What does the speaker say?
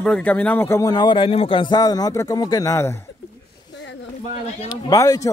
Porque caminamos como una hora, venimos cansados, nosotros como que nada. Va, bicho.